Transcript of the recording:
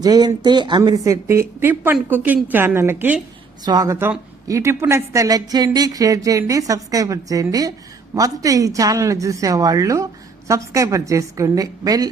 Jayanthi Amirisetti tip and cooking ఛానల్కి స్వాగతం. ఈ టిప్ నచ్చితే లైక్ చేయండి, షేర్ చేయండి, సబ్స్క్రైబ్ చేయండి. మొదట ఈ ఛానల్ని చూసేవాళ్ళు సబ్స్క్రైబర్ చేసుకోండి, బెల్.